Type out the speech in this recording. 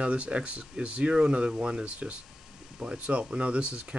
Now this x is 0, another 1 is just by itself. But now this is